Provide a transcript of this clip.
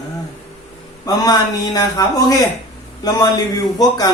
ประมาณนี้นะครับ โอเค เรามารีวิวพวกการ